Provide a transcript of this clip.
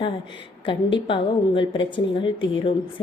கண்டிப்பாக உங்கள் பிரச்சனைகள் தீரும்.